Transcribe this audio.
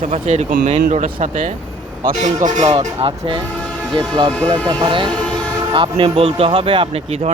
আশেপাশে এরকম মেইন রোডের সাথে অসংখ্য প্লট আছে, যে প্লটগুলোর ব্যাপারে আপনি বলতে হবে আপনি কী ধরনের।